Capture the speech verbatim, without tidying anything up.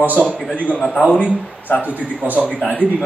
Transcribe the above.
Kosong. Kita juga nggak tahu nih satu titik kosong kita aja di